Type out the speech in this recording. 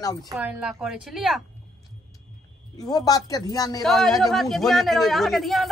पानि ला करै छी लिया। इहो बात के ध्यान नहीं रहे है जे मुंह धोली कि नहीं। अहाँ के ध्यान।